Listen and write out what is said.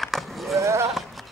Yeah.